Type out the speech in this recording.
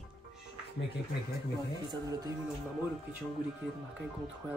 Como é que é? Como é que é? Como é que é? A Isadora terminou um namoro porque tinha um guri querendo marcar encontro com ela.